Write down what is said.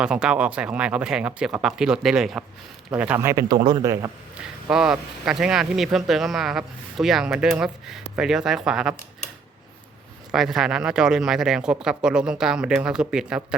ถอดของเก่าออกใส่ของใหม่เข้าไปแทนครับเสียบกับปลั๊กที่รถได้เลยครับ เราจะทำให้เป็นตรงรุ่นเลยครับ ก็การใช้งานที่มีเพิ่มเติมเข้ามาครับ ทุกอย่างเหมือนเดิมครับ ไฟเลี้ยวซ้ายขวาครับ ไฟสถานะหน้าจอเรือนไม้แสดงครบครับ กดลงตรงกลางเหมือนเดิมครับคือปิดครับ